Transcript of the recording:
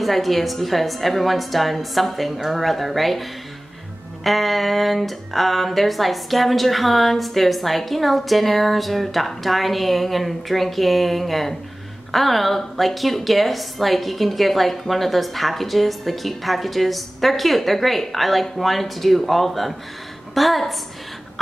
Ideas because everyone's done something or other, right? And there's like scavenger hunts, there's like, you know, dinners or dining and drinking and I don't know, like cute gifts. Like you can give like one of those packages, the cute packages. They're cute, they're great. I like wanted to do all of them. But